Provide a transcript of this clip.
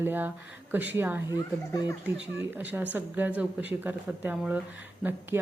कशी आहे तब्येत तिची, अशा सगळ्या चौकशी करतात. त्यामुळं नक्की.